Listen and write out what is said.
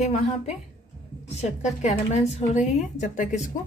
वहाँ पे शक्कर कैरामलाइज हो रही है, जब तक इसको।